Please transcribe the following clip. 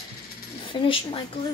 Finished my glue.